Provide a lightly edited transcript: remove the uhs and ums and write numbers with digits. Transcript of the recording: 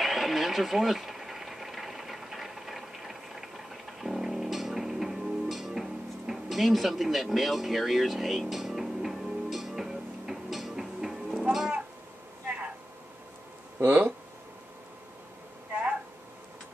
Got an answer for us? Name something that mail carriers hate. Huh? Cat.